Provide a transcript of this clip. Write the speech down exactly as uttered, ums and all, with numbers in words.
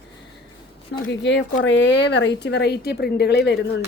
നോക്കിക്കേ, കുറേ variety variety പ്രിന്റുകളിൽ വരുന്നുണ്ട്.